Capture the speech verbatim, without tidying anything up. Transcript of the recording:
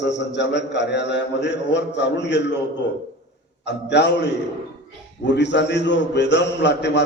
संचालक कार्यालयामध्ये वर चालून गेलेलो होतो आणि त्यावेळी पोलिसांनी जो बेदम लाठीमार.